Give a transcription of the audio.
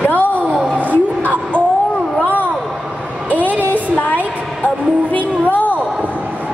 No, you are all wrong. It is like a moving rope.